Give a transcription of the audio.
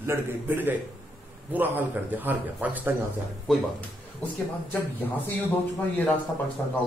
लड़ गए, भिड़ गए, बुरा हाल कर दिया, हार गया पाकिस्तान, यहां से हार गया, कोई बात नहीं। उसके बाद जब यहां से युद्ध हो चुका, ये रास्ता पाकिस्तान का।